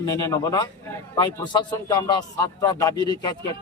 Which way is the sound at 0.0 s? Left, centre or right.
Centre.